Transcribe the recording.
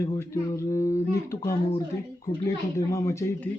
गोष्टीवर निघतो कामावरती, खूप लेट होतोय मामाच्या इथे.